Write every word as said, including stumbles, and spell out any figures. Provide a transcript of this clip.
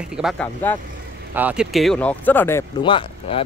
Thì các bác cảm giác à, thiết kế của nó rất là đẹp đúng không ạ? Đấy.